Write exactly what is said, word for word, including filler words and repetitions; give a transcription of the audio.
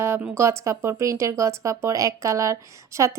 গজ কাপড়, প্রিন্টের গজ কাপড় এক কালার, সাথে।